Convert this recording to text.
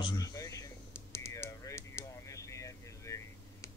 Station. The radio on this end is a